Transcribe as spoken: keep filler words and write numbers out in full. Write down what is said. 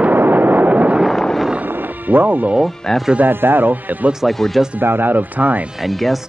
Well, Lowell, after that battle, it looks like we're just about out of time, and guess